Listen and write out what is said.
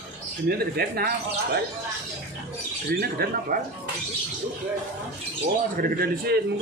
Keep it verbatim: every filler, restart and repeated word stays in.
Gini gede nah, baik. Gini gede apa? Oh, gede-gede di sini.